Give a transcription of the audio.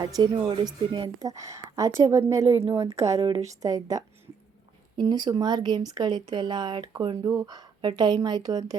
ಆಚೆನೂ ಓಡಿಸ್ತೀನಿ ಅಂತ ಆಚೆ ಬಂದಮೇಲೂ ಇನ್ನೂ ಒಂದು ಕಾರ್ ಓಡಿಸ್ತಾ ಇದ್ದ. ಇನ್ನೂ ಸುಮಾರು ಗೇಮ್ಸ್ಗಳಿತ್ತು, ಎಲ್ಲ ಆಡಿಕೊಂಡು ಟೈಮ್ ಆಯಿತು ಅಂತ.